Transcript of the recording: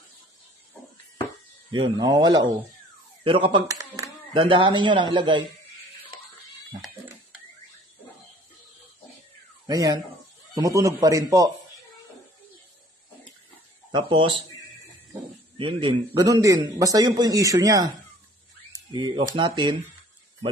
Yun, nawawala oh. Pero kapag dandahanin nyo nang ilagay, ganyan, tumutunog pa rin po. Tapos, yun din. Ganun din. Basta yun po yung issue niya. I-off natin.